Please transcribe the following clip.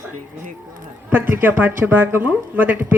పత్రికా పాఠ్యభాగము మొదటి.